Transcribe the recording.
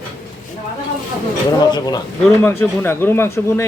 গরু মাংস বোনা। গরু মাংস ভুনা, গরু মাংস ভুনা।